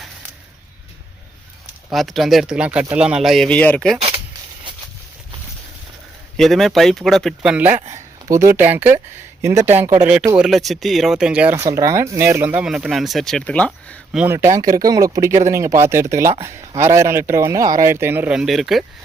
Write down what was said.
பார்த்துட்டு வந்து எடுத்துக்கலாம். கட்டெல்லாம் நல்லா ஹெவியாக இருக்குது. எதுவுமே பைப்பு கூட ஃபிட் பண்ணல. புது டேங்க்கு. இந்த டேங்க்கோட ரேட்டு 1,25,000 சொல்கிறாங்க. நேரில் வந்தால் முன்ன பின்ன அனுசரித்து எடுத்துக்கலாம். 3 டேங்க் இருக்குது. உங்களுக்கு பிடிக்கிறது நீங்கள் பார்த்து எடுத்துக்கலாம். 6000 லிட்டர் ஒன்று, 6500 ரெண்டு இருக்குது.